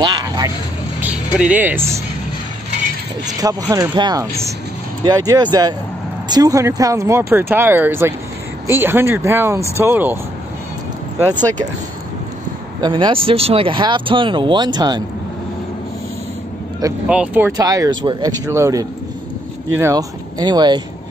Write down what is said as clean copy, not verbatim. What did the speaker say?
Lot, but it is. It's a couple hundred pounds. The idea is that 200 pounds more per tire is like 800 pounds total. That's like, I mean, that's just like a half ton and a 1 ton. If all four tires were extra loaded, you know. Anyway.